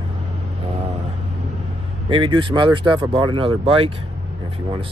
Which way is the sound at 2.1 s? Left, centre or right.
Centre.